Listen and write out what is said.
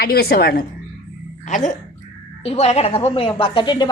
അടിവശമാണ്. അത് ഇതുപോലെ കിടന്നപ്പോൾ ബക്കറ്റിന്റെ.